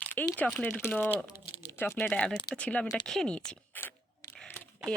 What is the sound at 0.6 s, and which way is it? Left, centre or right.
Speech, left.